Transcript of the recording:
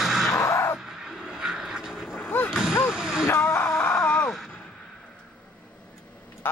No!